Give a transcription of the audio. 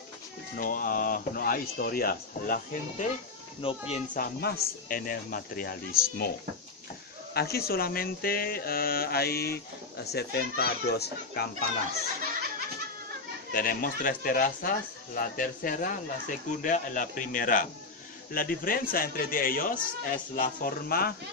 No hay historias. La gente no piensa más en el materialismo. Aquí solamente hay 72 campanas. Tenemos tres terrazas, la tercera, la segunda y la primera. La diferencia entre ellos es la forma.